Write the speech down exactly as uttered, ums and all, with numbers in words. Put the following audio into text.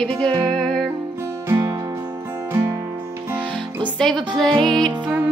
Baby girl, we'll save a plate for